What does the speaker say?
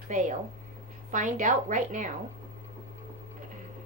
Fail. Find out right now.